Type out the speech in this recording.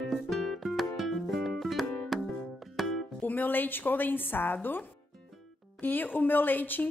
O meu leite condensado e o meu leite em